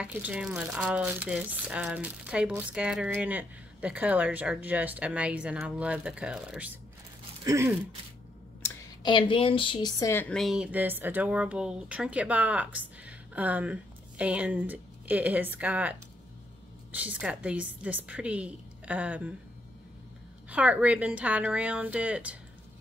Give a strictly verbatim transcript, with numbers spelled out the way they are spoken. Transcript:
Packaging with all of this um, table scatter in it. The colors are just amazing. I love the colors. And then she sent me this adorable trinket box, um, and it has got, she's got these, this pretty um, heart ribbon tied around it.